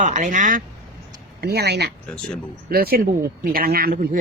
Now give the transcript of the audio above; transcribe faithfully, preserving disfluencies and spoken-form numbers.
อะไรนะ อันนี้อะไรน่ะ Russian Blue Russian Blue มีกำลังงามเลยเพื่อนๆ